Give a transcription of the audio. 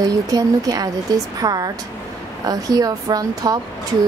You can look at this part here from top to